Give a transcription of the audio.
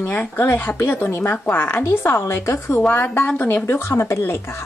เนี้ยก็เลย happy กับตัวนี้มากกว่า อันที่สองเลยก็คือว่าด้ามตัวนี้ด้วยความมันเป็นเหล็กอะค่ะ